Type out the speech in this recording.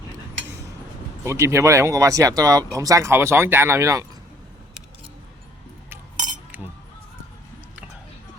ผมกินเผ็ดบ่ได้ผมก็ว่าเสียบแต่ว่าผมสั่งเขาไปสองจานแล้วพี่น้อง